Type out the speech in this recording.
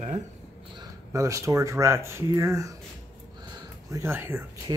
Okay. Another storage rack here. What we got here?